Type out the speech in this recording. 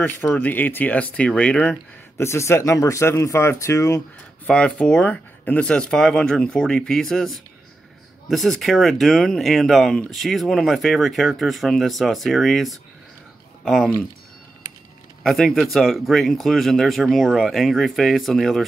For the AT-ST Raider. This is set number 75254, and this has 540 pieces. This is Cara Dune, and she's one of my favorite characters from this series. I think that's a great inclusion. There's her more angry face on the other